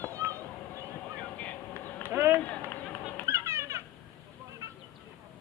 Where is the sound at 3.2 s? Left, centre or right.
Right.